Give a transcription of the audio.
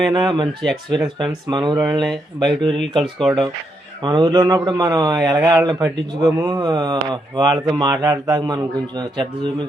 మంచి experience friends. మన ఊరిలోనే బయట ఊర్లు కలుసుకోవడం. మన ఊర్లో ఉన్నప్పుడు మనం ఎలాగా వాళ్ళని పట్టించుకోము, వాళ్ళతో మాట్లాడతాక మనం కొంచెం శ్రద్ధ చూపించము.